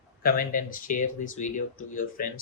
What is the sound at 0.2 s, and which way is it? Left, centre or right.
Speech, left.